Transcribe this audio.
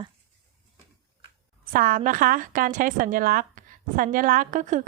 3 นะคะ การใช้สัญลักษณ์ สัญลักษณ์ก็คือ